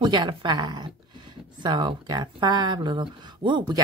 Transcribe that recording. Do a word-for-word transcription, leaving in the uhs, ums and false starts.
We got a five. So we got five little, whoa, we got.